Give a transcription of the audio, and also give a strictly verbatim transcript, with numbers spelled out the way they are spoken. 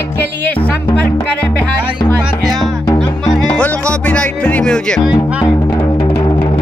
के लिए संपर्क करें बिहारी उपाध्याय। नंबर है Full copyright free music.